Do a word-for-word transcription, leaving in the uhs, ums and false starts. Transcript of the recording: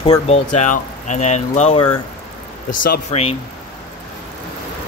Support bolts out and then lower the subframe.